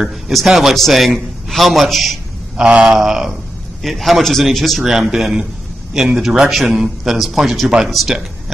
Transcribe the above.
Is kind of like saying how much is in each histogram bin in the direction that is pointed to by the stick.